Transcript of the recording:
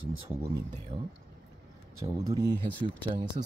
소금인데요. 제가 우두리 해수욕장에서.